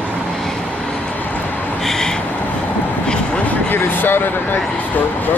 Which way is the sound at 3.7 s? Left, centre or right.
Left.